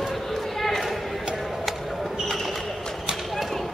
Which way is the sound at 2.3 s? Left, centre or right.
Centre.